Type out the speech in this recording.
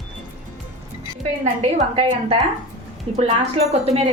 అయిపోయిందండి వంకాయ అంతా. ఇప్పుడు లాస్ట్లో కొత్తిమీర.